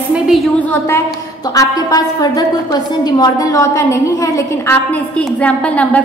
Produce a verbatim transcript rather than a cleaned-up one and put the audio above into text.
में भी यूज होता है। तो आपके पास फर्दर कोई question De Morgan law का नहीं है, लेकिन आपने इसकी एग्जाम्पल नंबर।